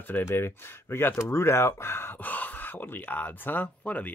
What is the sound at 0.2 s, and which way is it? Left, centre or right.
Speech, left.